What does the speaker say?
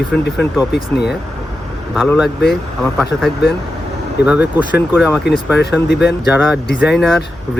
Different different topics নিয়ে। ভালো লাগবে, আমার পাশে থাকবেন, এভাবে কোশ্চেন করে আমাকে ইন্সপিরেশন দিবেন। যারা ডিজাইনার,